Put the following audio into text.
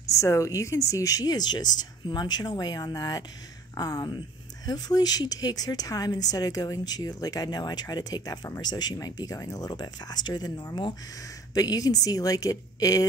So you can see she is just munching away on that. Hopefully she takes her time instead of going to, like, I know I try to take that from her, so she might be going a little bit faster than normal. But you can see, like, it